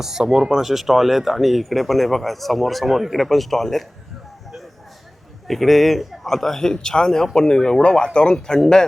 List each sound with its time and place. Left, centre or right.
0.0 s speech: centre
5.5 s speech: centre